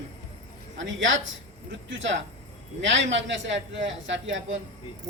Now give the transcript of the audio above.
आणि याच मृत्यूचा न्याय मागण्यासाठी आपण.